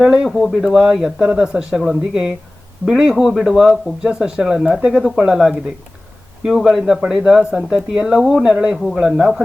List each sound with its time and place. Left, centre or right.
0.0 s speech: centre
0.3 s speech: centre
0.6 s speech: centre
2.8 s speech: centre
8.7 s speech: centre
9.0 s speech: centre